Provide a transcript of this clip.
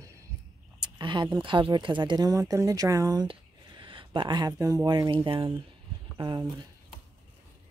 I had them covered because I didn't want them to drown, but I have been watering them.